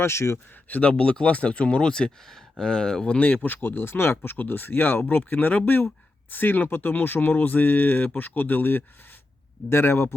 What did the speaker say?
Завжди були класні, а в цьому році вони пошкодились. Ну як пошкодились? Я обробки не робив сильно, тому що морози пошкодили дерева.